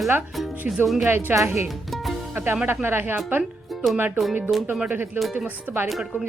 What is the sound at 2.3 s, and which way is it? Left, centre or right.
Speech, right.